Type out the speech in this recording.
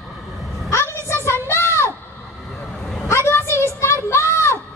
अग्निचा संडो आदिवासी विस्तार मा।